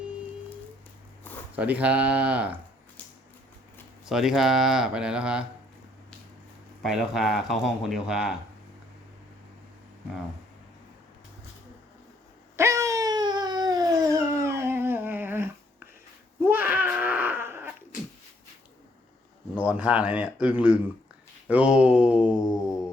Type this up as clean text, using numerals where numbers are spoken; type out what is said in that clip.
สวัสดีค่ะ สวัสดีค่ะ ไปไหนแล้วคะ ไปแล้วค่ะ เข้าห้องคนเดียวค่ะ อ้าว ว้า นอนท่าไหนเนี่ย อึ้งลึง โอ้